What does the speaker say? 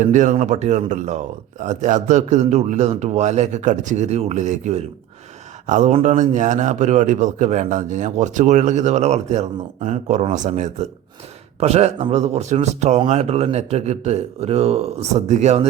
തെണ്ടി ഇറങ്ങുന്ന പട്ടികളുണ്ടല്ലോ, അതൊക്കെ ഇതിന്റെ ഉള്ളിൽ വന്നിട്ട് വലയൊക്കെ കടിച്ച് കയറി ഉള്ളിലേക്ക് വരും. അതുകൊണ്ടാണ് ഞാൻ ആ പരിപാടി പതുക്കെ വേണ്ടതെന്ന് വെച്ചാൽ, ഞാൻ കുറച്ച് കോഴികളൊക്കെ ഇതേപോലെ വളർത്തിയായിരുന്നു കൊറോണ സമയത്ത്. പക്ഷേ നമ്മളത് കുറച്ചുകൂടി സ്ട്രോങ് ആയിട്ടുള്ള നെറ്റൊക്കെ ഇട്ട് ഒരു ശ്രദ്ധിക്കാവുന്ന.